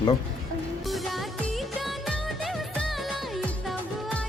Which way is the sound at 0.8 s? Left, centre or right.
Centre.